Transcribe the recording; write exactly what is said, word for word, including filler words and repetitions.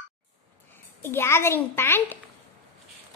Gathering pant.